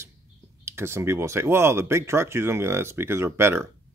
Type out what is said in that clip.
Because some people will say, well, the big trucks use them, that's because they're better.